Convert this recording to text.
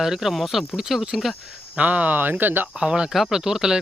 இருக்கிற மொசலை பிடிச்சே வச்சுங்க. நான் எங்கே இந்த அவ்வளோ கேப்பில் தூரத்தில்.